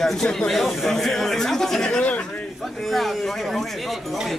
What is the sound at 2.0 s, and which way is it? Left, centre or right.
Speech, left.